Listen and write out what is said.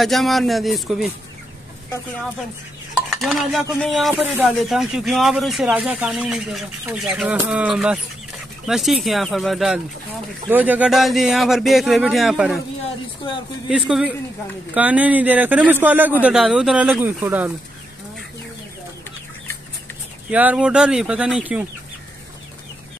राजा मारने दे इसको भी। यहाँ पर जो ना को मैं यहाँ पर ही डाल देता हूँ क्योंकि यहाँ पर उसे राजा खाने ही नहीं देगा। हाँ बस बस ठीक है, यहाँ पर बस डाल दो, दो जगह डाल दिए। यहाँ पर भी एक रेबिट यहाँ पर है, इसको भी खाने नहीं दे रहा। करें इसको अलग उधर डाल दो, उधर अलग उसको डाल दो। यार वो डर रही है, पता नहीं क्यों।